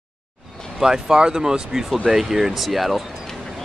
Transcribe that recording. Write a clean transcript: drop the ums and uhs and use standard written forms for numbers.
By far the most beautiful day here in Seattle.